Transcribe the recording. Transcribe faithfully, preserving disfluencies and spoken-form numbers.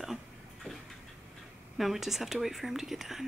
So now we just have to wait for him to get done.